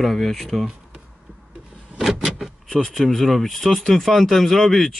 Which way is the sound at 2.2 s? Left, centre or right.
Centre.